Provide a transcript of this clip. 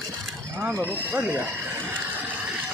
हाँ बाबू पकड़ लिया।